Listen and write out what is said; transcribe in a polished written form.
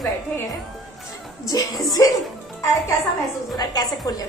बैठे हैं, जैसे कैसा महसूस हो रहा है, कैसे खोलने?